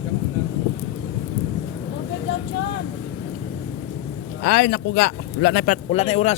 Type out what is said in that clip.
Ay, nakuga. Wala na oras.